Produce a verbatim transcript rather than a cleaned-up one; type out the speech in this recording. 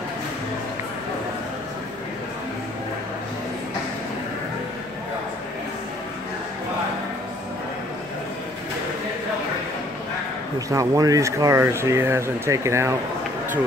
There's not one of these cars he hasn't taken out to